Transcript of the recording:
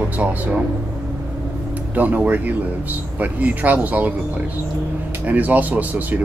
Books also. Don't know where he lives, but he travels all over the place and is also associated.